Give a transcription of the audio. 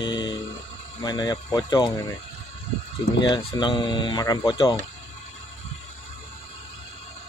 Mainannya pocong ini. Cuminya senang makan pocong.